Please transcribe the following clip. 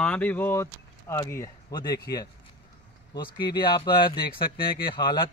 वहाँ भी वो आ गई है, वो देखिए उसकी भी आप देख सकते हैं कि हालत।